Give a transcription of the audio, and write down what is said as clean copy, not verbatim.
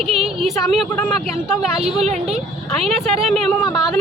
ఈ సమయం కూడా మాకు ఎంతో వాల్యుబుల్ అండి. అయినా సరే మేము మా బాధ.